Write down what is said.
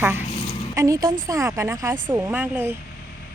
ค่ะ อันนี้ต้นสากอะนะคะ สูงมากเลย